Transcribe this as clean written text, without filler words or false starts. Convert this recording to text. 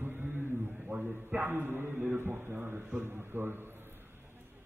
Vous croyez terminé, mais le Pontien, le Paul Nicole.